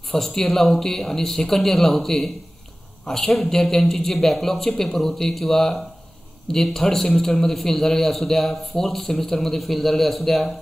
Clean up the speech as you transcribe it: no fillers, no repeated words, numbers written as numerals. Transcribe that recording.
First इयरला होते आणि सेकंड इयरला होते, अशा विद्यार्थ्यांचे जे बॅकलॉगचे पेपर होते किंवा जे थर्ड सेमिस्टरमध्ये फेल झालेले असू द्या, फोर्थ सेमिस्टरमध्ये फेल झालेले असू द्या.